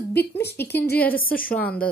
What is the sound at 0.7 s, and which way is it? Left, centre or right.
Speech, left.